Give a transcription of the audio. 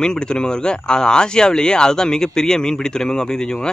மீன்பிடி துறைமுகம் இருக்குது. அது ஆசியாவிலேயே அதுதான் மிகப்பெரிய மீன்பிடி துறைமுகம் அப்படின்னு தெரிஞ்சுக்கோங்க.